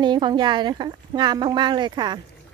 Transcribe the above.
นี้ของยายนะคะ งามมากๆเลยค่ะ